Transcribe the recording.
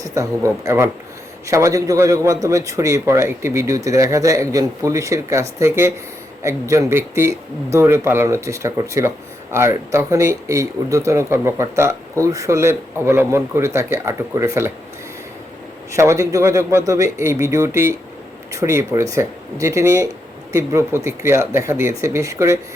তা হুবহু এমন। সামাজিক যোগাযোগ মাধ্যমে ছড়িয়ে পড়া একটি ভিডিওতে দেখা যায়, একজন পুলিশের কাছ থেকে একজন ব্যক্তি দৌড়ে পালানোর চেষ্টা করছিল, আর তখনই এই ঊর্ধ্বতন কর্মকর্তা কৌশলের অবলম্বন করে তাকে আটক করে ফেলে। সামাজিক যোগাযোগ মাধ্যমে এই ভিডিওটি ছড়িয়ে পড়েছে, যেটি নিয়ে তীব্র প্রতিক্রিয়া দেখা দিয়েছে। বিশেষ করে।